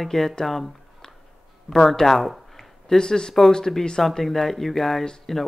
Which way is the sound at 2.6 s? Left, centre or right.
Centre.